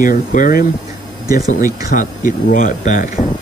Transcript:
Your aquarium, definitely cut it right back.